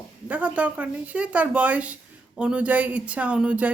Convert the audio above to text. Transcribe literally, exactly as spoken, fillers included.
দেখার দরকার নেই। সে তার বয়স অনুযায়ী, ইচ্ছা অনুযায়ী।